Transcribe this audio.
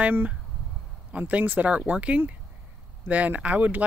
On things that aren't working, then I would